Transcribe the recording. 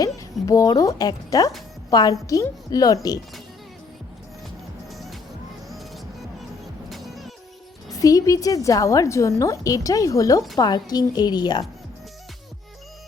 বড় একটা পার্কিং লটে। সি বিচে যাওয়ার জন্য এটাই হলো পার্কিং এরিয়া।